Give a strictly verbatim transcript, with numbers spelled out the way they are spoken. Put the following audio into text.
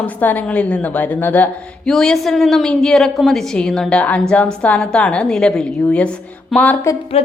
സംസ്ഥാനങ്ങളിൽ നിന്ന് വരുന്നത്. യു എസിൽ നിന്നും ഇന്ത്യ ഇറക്കുമതി ചെയ്യുന്നുണ്ട്. അഞ്ചാം സ്ഥാനത്താണ് നിലവിൽ U S market.